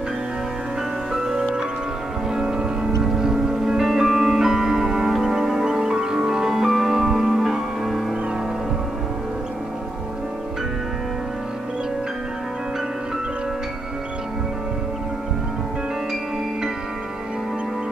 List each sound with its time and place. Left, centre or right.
1.3 s music: centre